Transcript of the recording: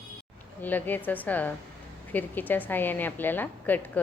लगेच असं फिरकीच्या साहाय्याने आपल्याला कट.